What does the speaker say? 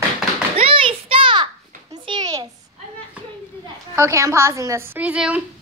Lily, stop! I'm serious. I'm not trying to do that. Okay, I'm pausing this. Resume.